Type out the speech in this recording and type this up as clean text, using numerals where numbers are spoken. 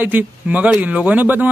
थी, मगर इन लोगों ने।